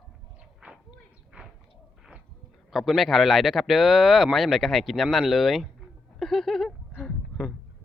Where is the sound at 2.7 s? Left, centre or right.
Centre.